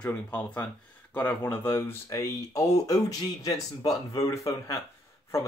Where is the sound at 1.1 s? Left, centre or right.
Left.